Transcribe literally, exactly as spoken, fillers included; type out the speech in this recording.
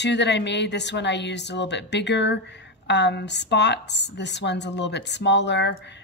Two that I made, this one I used a little bit bigger um, spots. This one's a little bit smaller.